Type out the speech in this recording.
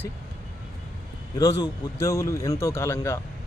ఈరోజు ఉద్యోగులు ఎంతో కాలంగా